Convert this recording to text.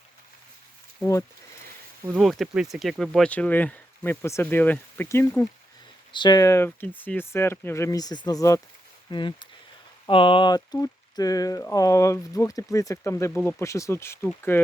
От. В двох теплицях, як ви бачили, ми посадили пекінку ще в кінці серпня, вже місяць назад. А тут, в двох теплицях, там, де було по 600 штук.